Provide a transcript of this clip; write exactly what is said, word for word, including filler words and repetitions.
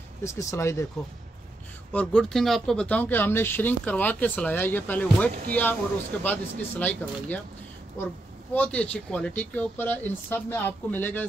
इसकी सिलाई देखो। और गुड थिंग आपको बताऊं कि हमने श्रिंक करवा के सिलाया, ये पहले वेट किया और उसके बाद इसकी सिलाई करवाई है और बहुत ही अच्छी क्वालिटी के ऊपर है। इन सब में आपको मिलेगा।